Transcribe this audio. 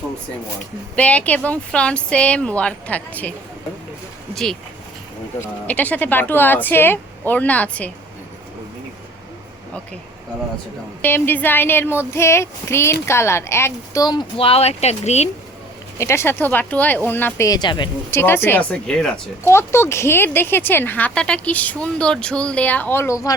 Same work. Back এবং front same work থাকছে। জি, এটার সাথে বাটুয়া আছে, ওড়না আছে। ওকে। কালার আছে এটা। সেম ডিজাইনের মধ্যে গ্রিন কালার, একদম ওয়াও একটা গ্রিন। এটার সাথেও বাটুয়ায় ওড়না পেয়ে যাবেন, ঠিক আছে? আছে, ঘের আছে। কত ঘের দেখেছেন, হাতাটা কি সুন্দর ঝুল দেয়া, অল ওভার।